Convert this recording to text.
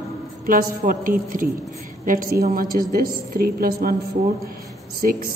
Plus 43. Let's see how much is this. 3 plus 1, 4, 6.